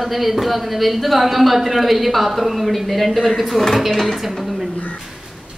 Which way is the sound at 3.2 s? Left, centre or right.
Centre.